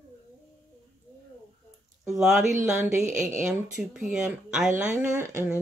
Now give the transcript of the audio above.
Lottie Londie AM 2 PM eyeliner, and